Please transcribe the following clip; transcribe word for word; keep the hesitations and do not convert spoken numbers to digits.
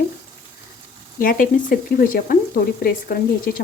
या टाईपने सगळी भजी आपण थोडी प्रेस करून घ्यायची.